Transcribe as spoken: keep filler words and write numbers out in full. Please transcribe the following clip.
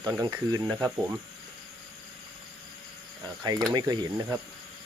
ตอนกลางคืนนะครับผม ใครยังไม่เคยเห็นนะครับ